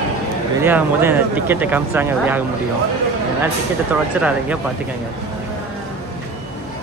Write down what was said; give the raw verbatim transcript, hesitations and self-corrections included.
வெளியாகும் போது டிக்கெட்டை காமிச்சாங்க வெளியாக முடியும். அதனால் டிக்கெட்டை தொலைச்சிடாதீங்க, பார்த்துக்கங்க.